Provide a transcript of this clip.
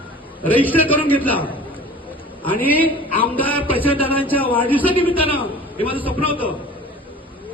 Register करून घेतला आणि आमदार प्रशांत दादांच्या वाढदिवसानिमित्तानं, हे माझं स्वप्न होतं.